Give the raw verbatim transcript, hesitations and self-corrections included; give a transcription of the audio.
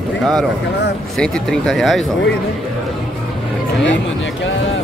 Cara, ó, cento e trinta reais, ó. Aqui.